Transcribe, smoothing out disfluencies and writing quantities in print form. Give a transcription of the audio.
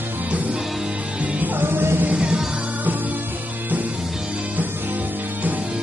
Away now.